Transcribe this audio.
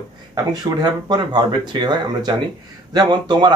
এবং should have এর পরে ভার্বের থ্রি হয়, আমরা জানি। যেমন তোমার